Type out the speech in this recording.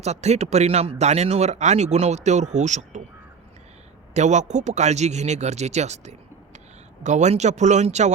थेट परिणाम दाण्यांवर आणि गुणवत्तेवर होऊ शकतो, तेव्हा खूप काळजी घेणे गरजेचे असते. गव्हाच्या फुलांच्या.